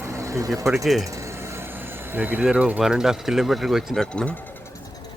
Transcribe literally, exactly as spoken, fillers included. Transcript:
ఇంక ఇప్పటికే దగ్గర దగ్గర one and half కిలోమీటర్కి వచ్చినట్టును.